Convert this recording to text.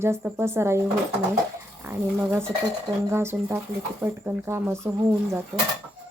जास्त पसाराही होत नाही आणि मग असं पटकन घासून टाकलं की पटकन काम असं होऊन जातं.